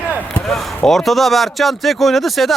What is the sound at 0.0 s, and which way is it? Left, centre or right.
Chop, left.